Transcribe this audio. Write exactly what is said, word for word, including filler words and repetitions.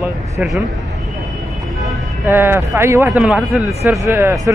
Surgeon. آه، في اي واحدة من وحدات ال surg.